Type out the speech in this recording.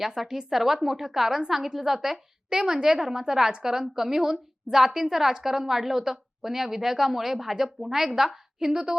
यासाठी सर्वात मोठं कारण सांगितलं जातंय ते म्हणजे धर्माचं राजकारण कमी होऊन जातींचं राजकारण वाढलं होतं. पण या विधेयकामुळे भाजप पुन्हा एकदा हिंदुत्व.